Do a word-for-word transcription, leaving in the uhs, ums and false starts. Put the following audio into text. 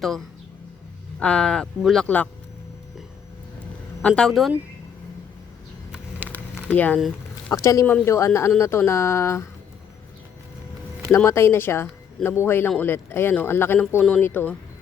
Ito. Ah, bulaklak. Ang tawag doon? Yan. Actually, Ma'am Joanne, na ano na to, na namatay na siya. Nabuhay lang ulit. Ayan oh, ang laki ng puno nito, oh.